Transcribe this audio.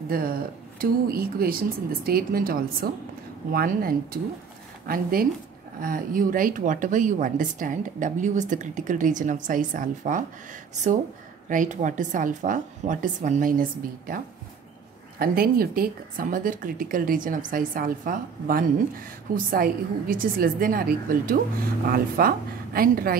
The two equations in the statement also, 1 and 2, and then you write whatever you understand. W is the critical region of size alpha, so write what is alpha, what is 1 minus beta, and then you take some other critical region of size alpha 1 which is less than or equal to alpha, and write.